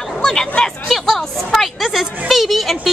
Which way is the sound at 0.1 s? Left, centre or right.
Centre.